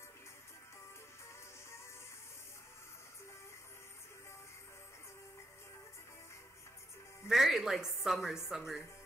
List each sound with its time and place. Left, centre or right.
7.2 s speech: centre